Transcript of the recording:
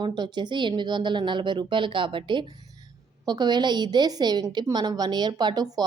వచ్చేసి 840 రూపాయలు. కాబట్టి ఒకవేళ ఇదే సేవింగ్ టిప్ మనం 1 ఇయర్ పాటు.